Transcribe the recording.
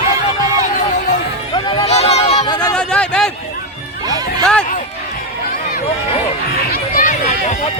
Lên lên lên lên bên. Lên.